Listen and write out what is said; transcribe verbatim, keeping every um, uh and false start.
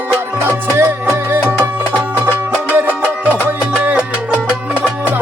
কাছে মনের মতো হইলে। বন্ধুর।